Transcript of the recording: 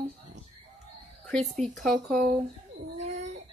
Crispy cocoa.